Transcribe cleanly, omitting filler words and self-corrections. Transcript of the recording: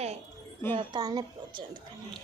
తలనొప్పి వచ్చింది.